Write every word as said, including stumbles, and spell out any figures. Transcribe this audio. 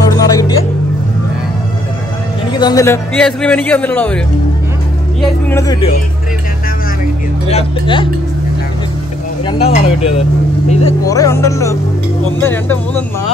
എവിടുന്നാടാ കിട്ടിയേ? എനിക്ക് തന്നില്ല ഈ ഐസ്ക്രീം, എനിക്ക് തന്നില്ലടാ അവര്. ഈ ഐസ്ക്രീം നിനക്ക് കിട്ടിയോ? രണ്ടാമതാണ് കിട്ടിയത്. ഇത് കൊറേ ഉണ്ടല്ലോ, ഒന്ന് രണ്ട് മൂന്ന് നാല്.